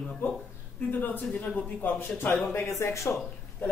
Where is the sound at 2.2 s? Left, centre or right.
Left.